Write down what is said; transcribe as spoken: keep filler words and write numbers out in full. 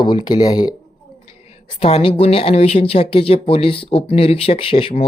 कबूल केले आहे. स्थानिक गुन्हे अन्वेषण शाखेचे पोलीस उपनिरीक्षक शशमोहन.